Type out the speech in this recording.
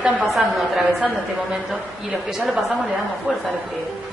Están pasando, atravesando este momento, y los que ya lo pasamos le damos fuerza a los que